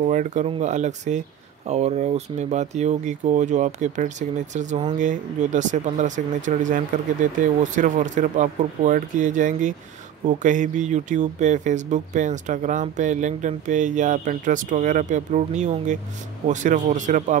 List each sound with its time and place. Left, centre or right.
0.0 s speech: right